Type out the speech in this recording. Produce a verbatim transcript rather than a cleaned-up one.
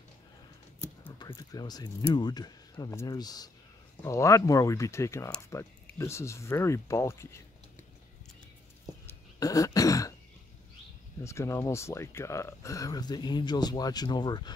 Or practically, I would say nude. I mean, there's a lot more we'd be taking off, but this is very bulky. It's gonna almost like uh, with the angels watching over.